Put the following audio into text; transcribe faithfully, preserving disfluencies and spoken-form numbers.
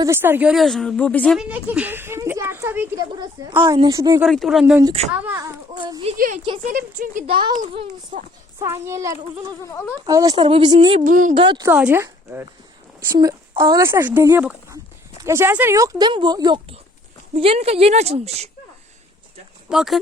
Arkadaşlar görüyorsunuz bu bizim. Demindeki geçtiğimiz yer tabii ki de burası. Aynen şuradan yukarı gitti, buradan döndük. Ama o videoyu keselim çünkü daha uzun sa- saniyeler uzun uzun olur. Arkadaşlar bu bizim niye bunun garatut ağacı. Evet. Şimdi arkadaşlar şu deliğe bakın. Geçen sene yok değil mi bu? Yoktu. Bu yeni, yeni açılmış. Bakın.